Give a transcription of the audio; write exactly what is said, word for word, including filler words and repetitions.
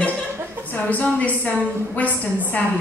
So I was on this um, Western saddle.